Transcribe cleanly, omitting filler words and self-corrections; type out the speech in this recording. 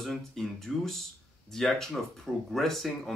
Induce the action of progressing on.